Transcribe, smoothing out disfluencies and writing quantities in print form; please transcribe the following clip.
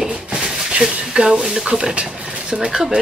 Should go in the cupboard. So my cupboard.